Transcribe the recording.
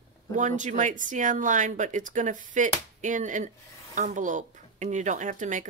Ones you might see online, but it's going to fit in an envelope and you don't have to make a